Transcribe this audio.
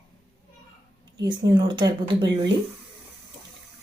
S, ನೀವು ನೋಡ್ತಾ ಇರ್ಬೋದು ಬೆಳ್ಳುಳ್ಳಿ.